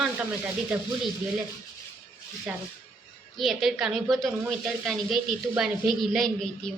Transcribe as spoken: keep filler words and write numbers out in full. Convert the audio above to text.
ત્રણ ટમેટા દીધા, ભૂલી ગયો લે બિચારો. એ તડકાનો ઊભો હતો ને હું તડકાની ગઈ હતી, તુબાને ભેગી લઈને ગઈ હતી.